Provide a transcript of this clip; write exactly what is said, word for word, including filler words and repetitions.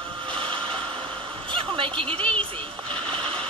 You're making it easy.